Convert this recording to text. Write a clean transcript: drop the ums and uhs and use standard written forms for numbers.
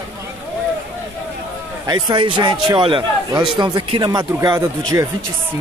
É isso aí, gente, olha, nós estamos aqui na madrugada do dia 25.